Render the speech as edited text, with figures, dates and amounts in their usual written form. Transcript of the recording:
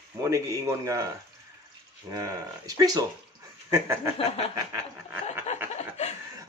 Mo ni giingon nga espeso.